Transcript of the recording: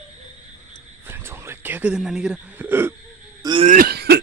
Friends, உங்களுக்கு கேட்குதுன்னு நினைக்கிறேன்.